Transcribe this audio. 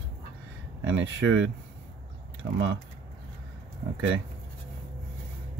And it should come off. Okay.